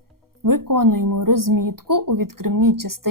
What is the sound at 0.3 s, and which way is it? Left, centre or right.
Speech, right.